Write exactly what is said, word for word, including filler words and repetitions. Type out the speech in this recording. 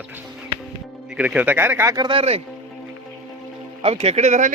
इकडे खेळता काय रे? काय करताय रे? अब खेकडे धरायले.